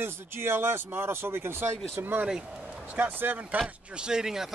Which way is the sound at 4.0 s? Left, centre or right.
Centre.